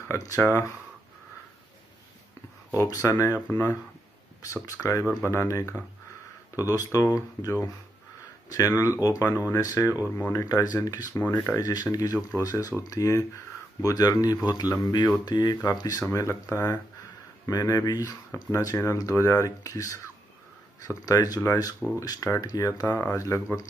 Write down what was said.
अच्छा ऑप्शन है अपना सब्सक्राइबर बनाने का। तो दोस्तों, जो चैनल ओपन होने से और मोनेटाइजेशन की जो प्रोसेस होती है वो जर्नी बहुत लंबी होती है, काफ़ी समय लगता है। मैंने भी अपना चैनल 2021 27 जुलाई को स्टार्ट किया था। आज लगभग